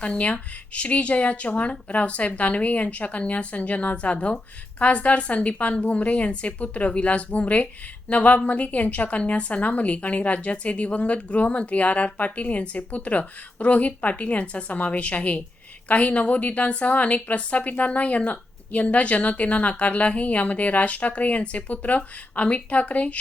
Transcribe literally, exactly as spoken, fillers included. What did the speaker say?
कन्या श्रीजया चव्हाण, रावसाहेब दानवे यांच्या कन्या संजना जाधव, खासदार संदीपान भुमरे यांचे पुत्र विलास भुमरे, नवाब मलिक यांच्या कन्या सना मलिक आणि राज्याचे दिवंगत गृहमंत्री आर आर पाटील यांचे पुत्र रोहित पाटील यांचा समावेश आहे. काही नवोदितांसह अनेक प्रस्थापितांना यंदा जनतेनं नाकारलं आहे. यामध्ये राज ठाकरे यांचे पुत्र अमित ठाकरे.